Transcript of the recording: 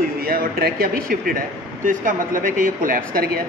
हुई है और ट्रैकिया भी शिफ्टेड है, तो इसका मतलब है कि ये कोलैप्स कर गया।